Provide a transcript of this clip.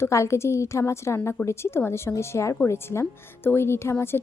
তো কালকে যে রিঠা মাছ রান্না করেছি তোমাদের সঙ্গে শেয়ার করেছিলাম, তো ওই রিঠা মাছের।